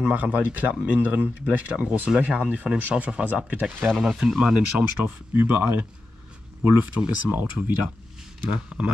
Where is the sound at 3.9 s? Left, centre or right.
Centre.